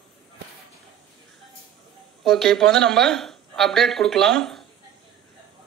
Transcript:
Okay, இப்போ வந்து நம்ம அப்டேட் கொடுக்கலாம்.